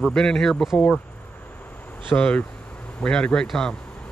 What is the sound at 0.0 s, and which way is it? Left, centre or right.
Speech, centre.